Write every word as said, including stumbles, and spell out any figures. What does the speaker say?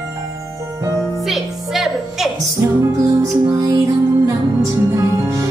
Six, seven, eight. Snow glows white on the mountain tonight.